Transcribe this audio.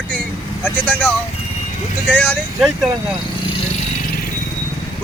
ఖచ్చితంగా గుర్తు చేయాలి. జై తెలంగాణ.